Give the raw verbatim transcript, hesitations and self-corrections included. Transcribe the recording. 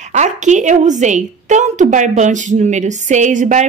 Aqui eu usei tanto barbante de número seis e barbante